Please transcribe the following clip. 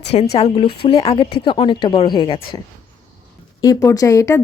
চালগুলো ফুলে আগের থেকে অনেকটা বড় হয়ে গেছে। এ পর্যায়ে এটা